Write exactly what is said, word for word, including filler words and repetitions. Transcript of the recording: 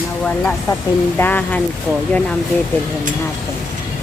Nawala sa tindahan ko. Yun ang bibilhin natin.